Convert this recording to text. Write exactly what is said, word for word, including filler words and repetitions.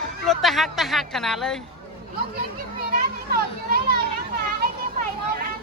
รถตะหักตะหักขนาดเลย ลูกชิ้นกินฟรีด้านนี้ต่อคิวได้เลยนะคะ ไอติมไผ่ทอง.